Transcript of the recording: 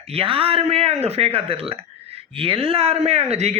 யாருமே அங்கே ஃபேக்காக தெரில, எல்லாருமே அங்கே ஜெயிக்க.